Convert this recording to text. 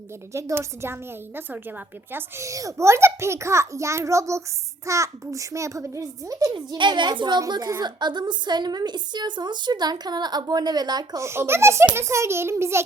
Gelecek. Doğrusu canlı yayında soru cevap yapacağız. Bu arada PK yani Roblox'ta buluşma yapabiliriz, değil mi Denizciğim? Evet, Roblox adımı söylememi istiyorsanız şuradan kanala abone ve like olabilirsiniz. Ya da şimdi söyleyelim bize.